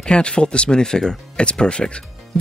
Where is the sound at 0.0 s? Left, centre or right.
Left.